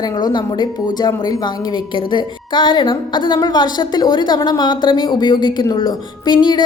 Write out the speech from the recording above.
നമ്മുടെ പൂജാമുറിയിൽ വാങ്ങി വെക്കരുത്. കാരണം അത് നമ്മൾ വർഷത്തിൽ ഒരു തവണ മാത്രമേ ഉപയോഗിക്കുന്നുള്ളൂ. പിന്നീട്.